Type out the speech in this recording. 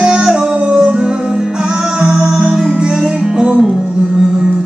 Get older, I'm getting older.